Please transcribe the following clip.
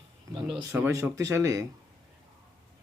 ভালো আছি। সবাই শক্তিশালী?